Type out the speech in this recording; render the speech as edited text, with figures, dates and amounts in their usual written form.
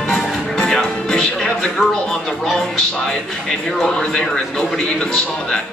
Yeah, you should have the girl on the wrong side and you're over there and nobody even saw that.